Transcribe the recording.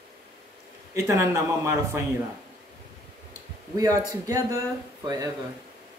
I tan nan na n ma marafanyi ra. We are together forever.